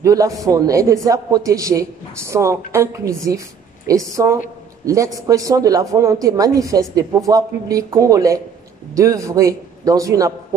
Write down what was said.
De la faune et des aires protégées sont inclusifs et sont l'expression de la volonté manifeste des pouvoirs publics congolais d'œuvrer dans une